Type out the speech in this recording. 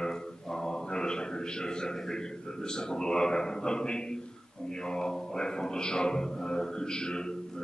Az előadás megkezdése előtt szeretnék egy összefoglaló ábrát mutatni, ami a legfontosabb külső